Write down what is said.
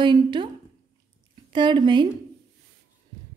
Into third main.